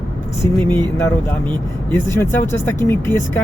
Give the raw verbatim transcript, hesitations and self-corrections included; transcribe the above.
Z innymi narodami. Jesteśmy cały czas takimi pieskami.